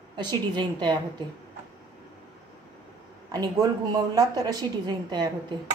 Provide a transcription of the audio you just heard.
अशी डिझाईन तयार होते आणि गोल घुमवला तर अशी डिझाईन तयार होते.